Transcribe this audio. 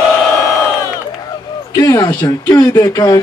Quem acha que o IDK é